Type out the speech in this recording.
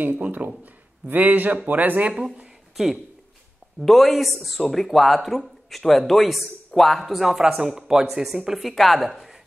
Encontrou. Veja, por exemplo, que 2 sobre 4, isto é, 2 quartos, é uma fração que pode ser simplificada.